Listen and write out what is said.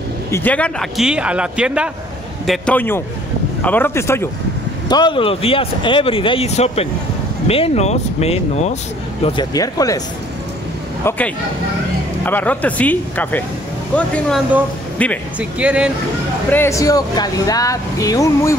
Y llegan aquí a la tienda de Toño. Abarrotes Toño. Todos los días, every day is open. Menos los días miércoles. Ok. Abarrotes sí, café. Continuando. Dime. Si quieren precio, calidad y un muy